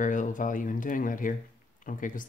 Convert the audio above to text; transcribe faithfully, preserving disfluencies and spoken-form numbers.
Very little value in doing that here, okay, because